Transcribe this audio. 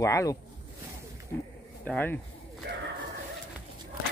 Quả luôn. Trái.